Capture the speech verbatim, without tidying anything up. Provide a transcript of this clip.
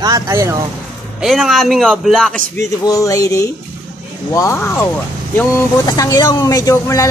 At ayan oh. Ayan ang aming oh, black is beautiful lady. Wow! Yung butas ng ilong medyo huwag mo.